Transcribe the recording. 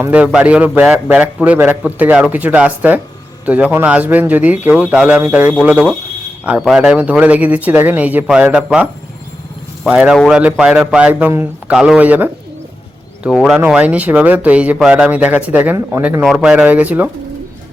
আমাদের বাড়ি হলো ব্যারাকপুরে, ব্যারাকপুর থেকে আরও কিছুটা আসতে হয়। তো যখন আসবেন যদি কেউ, তাহলে আমি তাকে বলে দেবো। আর পায়রাটা আমি ধরে দেখিয়ে দিচ্ছি, দেখেন এই যে পায়রাটা পা, পায়রা ওড়ালে পায়রার পা একদম কালো হয়ে যাবে। তো ওড়ানো হয়নি সেভাবে। তো এই যে পায়রাটা আমি দেখাচ্ছি, দেখেন অনেক নর পায়রা হয়ে গেছিলো।